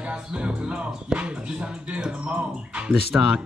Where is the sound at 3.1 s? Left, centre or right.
Centre.